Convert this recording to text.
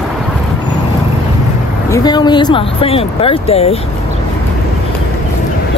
You feel me? It's my friend's birthday.